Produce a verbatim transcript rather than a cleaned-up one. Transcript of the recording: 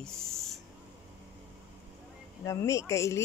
Lami kay.